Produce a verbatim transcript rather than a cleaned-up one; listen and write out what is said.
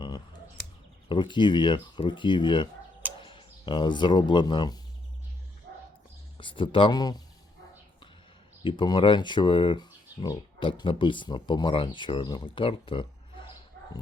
Руків'я, руків'я зроблена з титану і помаранчевою, ну, так написано, помаранчева мікарта.